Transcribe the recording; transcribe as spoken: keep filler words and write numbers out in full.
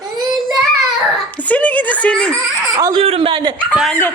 Seni gidi seni. Alıyorum ben de. Ben de.